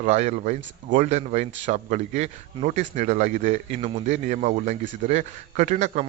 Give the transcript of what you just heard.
Royal wines, golden wines ಶಾಪ್ಗಳಿಗೆ notice ನೀಡಲಾಗಿದೆ. ಇನ್ನು ಮುಂದೆ ನಿಯಮ ಉಲ್ಲಂಘಿಸಿದರೆ ಕಠಿಣ ಕ್ರಮ.